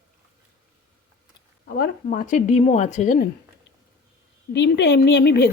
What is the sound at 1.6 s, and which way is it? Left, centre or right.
Speech, left.